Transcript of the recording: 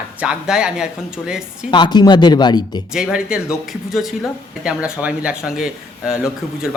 চাকদায় আমি এখন চলে এসেছি কাকিমাদের বাড়িতে, যেই বাড়িতে লক্ষ্মী পুজো ছিল, আমরা সবাই মিলে একসঙ্গে লক্ষ্মী পুজোর।